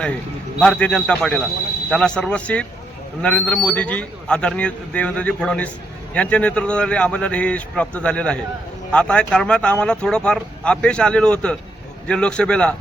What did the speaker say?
आहे भारतीय जनता पार्टीला. त्याला सर्वस्वी नरेंद्र मोदीजी, आदरणीय देवेंद्रजी फडणवीस यांच्या नेतृत्वाखाली आम्हाला हे यश प्राप्त झालेलं आहे. आता हे कर्मात आम्हाला थोडंफार अपयश आलेलं होतं जे लोकसभेला.